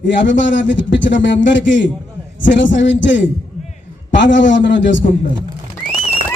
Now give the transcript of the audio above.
ఈ అభిమానాన్ని చూపించిన మీ అందరికీ శిరసవించి పాదాభివందనం చేసుకుంటున్నాను.